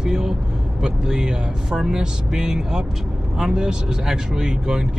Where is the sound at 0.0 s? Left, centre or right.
Centre.